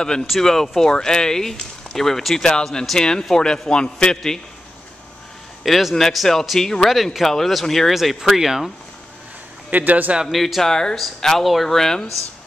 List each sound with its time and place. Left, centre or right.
0.0 s speech: centre
5.6 s speech: centre
6.9 s speech: centre
9.7 s a man's voice: right
10.2 s speech: centre